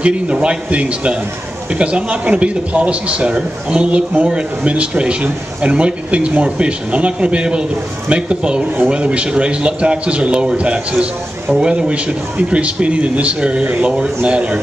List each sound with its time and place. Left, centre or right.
0.0 s a man's voice: right